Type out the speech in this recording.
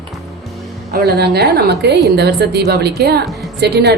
அவ்வளோதாங்க, நமக்கு இந்த வருஷம் தீபாவளிக்கு செட்டிநாடு.